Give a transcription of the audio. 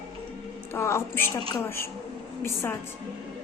Daha 60 dakika var. Bir saat.